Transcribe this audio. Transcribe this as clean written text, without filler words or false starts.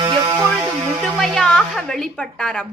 எப்பொழுது முழுமையாக வெளிப்பட்டார்?